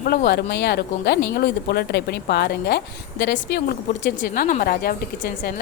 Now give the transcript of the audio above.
அவ்வளவு அருமையாக இருக்குங்க. நீங்களும் இது போல் ட்ரை பண்ணி பாருங்கள். இந்த ரெசிபி உங்களுக்கு பிடிச்சிருந்துச்சுன்னா நம்ம ராஜா வீட்டு கிச்சன் சேனலை.